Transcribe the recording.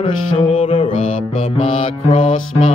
Shoulder up, my cross, my.